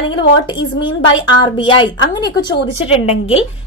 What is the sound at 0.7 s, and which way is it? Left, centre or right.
A woman's voice, centre.